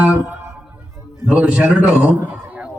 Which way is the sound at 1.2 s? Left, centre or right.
Centre.